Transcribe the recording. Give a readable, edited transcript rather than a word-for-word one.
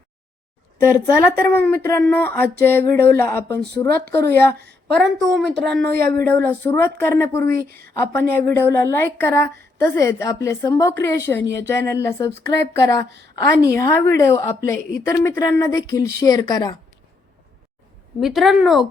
तर चला तर मग मित्रांनो, आजच्या या व्हिडिओला आपण सुरुवात करूया. परंतु मित्रांनो, या व्हिडिओला सुरुवात करण्यापूर्वी आपण या व्हिडिओला लाईक करा, तसेच आपल्या संभव क्रिएशन या चॅनलला सबस्क्राईब करा आणि हा व्हिडिओ आपल्या इतर मित्रांना देखील शेअर करा. मित्रांनो.